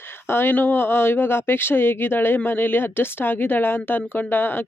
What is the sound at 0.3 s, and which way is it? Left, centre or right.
Speech, left.